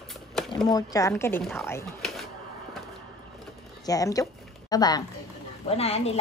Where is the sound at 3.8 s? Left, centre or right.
Centre.